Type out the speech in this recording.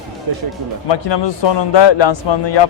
Teşekkürler. Makinamızın sonunda lansmanını yaptık.